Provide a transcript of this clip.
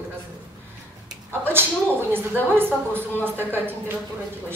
Разрыв. А почему вы не задавались вопросом, у нас такая температура тела?